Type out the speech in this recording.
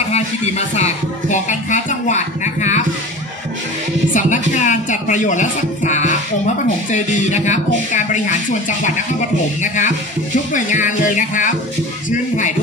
ประธานกิติมศักดิ์หอการค้าจังหวัดนะครับ สำนักงานจัดประโยชน์และศึกษาองค์พระปฐมเจดีย์นะครับ องค์การบริหารส่วนจังหวัดนครปฐมนะครับ ทุกหน่วยงานเลยนะครับชื่นถ่าย